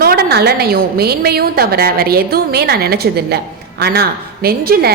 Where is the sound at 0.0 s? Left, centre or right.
Right.